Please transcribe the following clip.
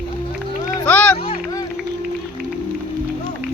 Sir.